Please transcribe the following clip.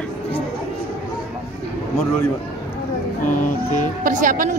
Umur 25. Oke. Persiapan.